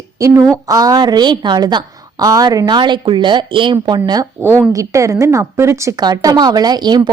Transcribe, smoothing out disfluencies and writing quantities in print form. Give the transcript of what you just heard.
இன்னும் 6 நாள் தான். 6 நாளைக்குள்ள என் பொண்ணை உன்கிட்ட இருந்து நான் பிரிச்சு காட்டாம அவளை என்.